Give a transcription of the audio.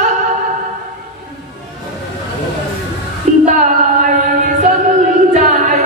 Tại sân trại.